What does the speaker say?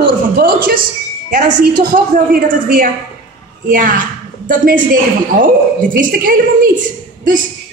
Van bootjes, ja, dan zie je toch ook wel weer dat het weer, ja, dat mensen denken van, oh, dit wist ik helemaal niet. Dus.